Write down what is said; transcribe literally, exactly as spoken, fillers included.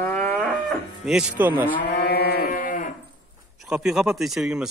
Niye çıktı onlar? Şu kapıyı kapat da içeri girmesin.